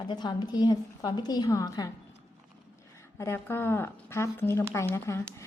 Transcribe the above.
จะสอนวิธีห่อค่ะ แล้วก็พับตรงนี้ลงไปนะคะ